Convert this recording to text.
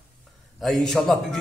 Ay inşallah bir gün.